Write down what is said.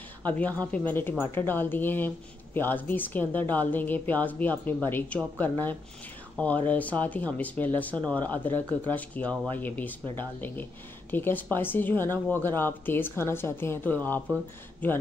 अब यहाँ पे मैंने टमाटर डाल दिए हैं, प्याज भी इसके अंदर डाल देंगे। प्याज भी आपने बारीक चॉप करना है और साथ ही हम इसमें लहसुन और अदरक क्रश किया हुआ ये भी इसमें डाल देंगे, ठीक है। स्पाइसी जो है ना वो अगर आप तेज़ खाना चाहते हैं तो आप जो है।